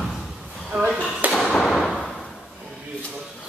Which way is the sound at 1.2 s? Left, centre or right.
Right.